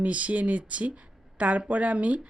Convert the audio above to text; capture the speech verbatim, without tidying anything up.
মিশিয়ে নিচ্ছি। তারপরে আমি।